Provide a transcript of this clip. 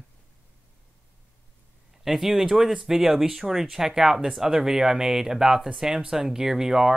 And if you enjoyed this video, be sure to check out this other video I made about the Samsung GearVR.